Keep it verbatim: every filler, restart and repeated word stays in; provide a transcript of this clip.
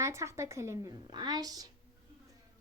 Tahta kalemim var.